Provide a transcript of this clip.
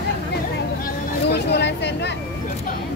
ดูชูลายเซ็นด้วย